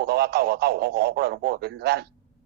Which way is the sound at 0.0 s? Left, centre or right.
Right.